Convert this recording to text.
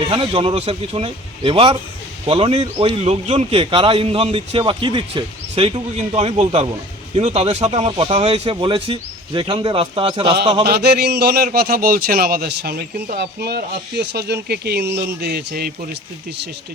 এখানে জনরোষের কিছু নেই। এবার কলোনির ওই লোকজনকে কারা ইন্ধন দিচ্ছে বা কি দিচ্ছে সেইটুকু কিন্তু আমি বলতে পারবো না, কিন্তু তাদের সাথে আমার কথা হয়েছে, বলেছি যে এখান দিয়ে রাস্তা আছে, রাস্তা হবে। তাদের ইন্ধনের কথা বলছেন আমাদের সামনে, কিন্তু আপনার আত্মীয় স্বজনকে কি ইন্ধন দিয়েছে এই পরিস্থিতির সৃষ্টি?